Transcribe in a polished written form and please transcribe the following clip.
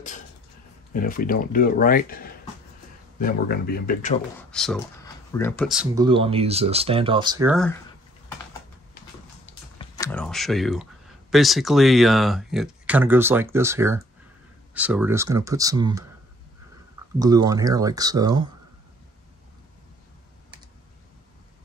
And if we don't do it right, then we're going to be in big trouble. So we're going to put some glue on these standoffs here. And I'll show you. Basically, it kind of goes like this here. So we're just going to put some glue on here like so.